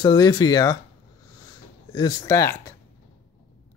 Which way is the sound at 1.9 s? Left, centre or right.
Centre.